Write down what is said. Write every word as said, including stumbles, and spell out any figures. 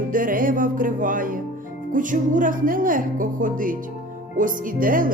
Дерева вкриває, в кучугурах нелегко ходить. Ось іде.